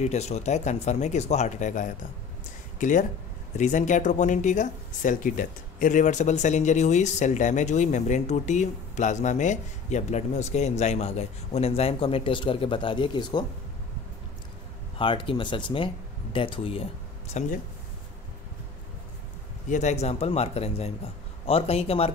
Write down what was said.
Test होता है, confirm है कि इसको हार्ट अटैक आया था। क्लियर? रीज़न क्या है ट्रोपोनिन टी का? सेल की death, irreversible cell injury हुई, सेल डैमेज हुई, मेम्ब्रेन टूटी, प्लाज्मा में या ब्लड में उसके एंजाइम आ गए, उन एंजाइम को हमने टेस्ट करके बता दिया कि इसको हार्ट की मसल्स में डेथ हुई है। समझे? ये था example marker enzyme का। और कहीं के मार्कर।